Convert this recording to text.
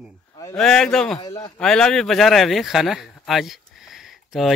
एकदम आयला भी बजा रहा है अभी खाना आज। तो।